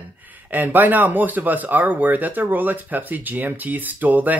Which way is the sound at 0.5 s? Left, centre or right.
Right.